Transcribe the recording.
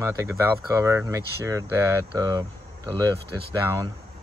I'm gonna take the valve cover, make sure that the lift is down.